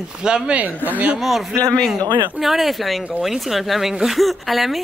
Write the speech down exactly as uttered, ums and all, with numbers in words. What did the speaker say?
Flamenco, mi amor, flamenco. Bueno, una hora de flamenco, buenísimo el flamenco. A la media.